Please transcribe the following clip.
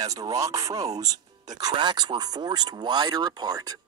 As the rock froze, the cracks were forced wider apart.